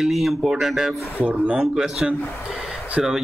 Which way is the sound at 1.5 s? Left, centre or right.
Centre.